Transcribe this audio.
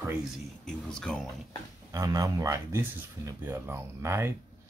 Crazy it was going. And I'm like, this is gonna be a long night.